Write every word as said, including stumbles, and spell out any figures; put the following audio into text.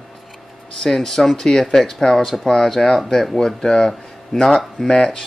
Send some T F X power supplies out that would uh, not match.